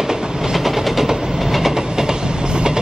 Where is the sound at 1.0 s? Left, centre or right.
Centre.